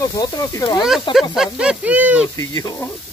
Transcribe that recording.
Nosotros, pero algo está pasando. Nos siguió.